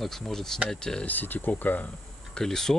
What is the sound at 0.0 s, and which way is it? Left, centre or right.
Speech, centre.